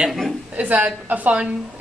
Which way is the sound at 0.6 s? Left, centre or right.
Right.